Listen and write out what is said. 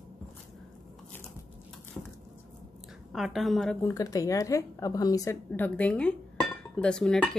आटा हमारा गूंद कर तैयार है। अब हम इसे ढक देंगे 10 मिनट के।